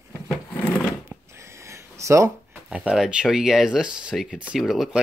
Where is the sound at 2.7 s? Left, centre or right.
Centre.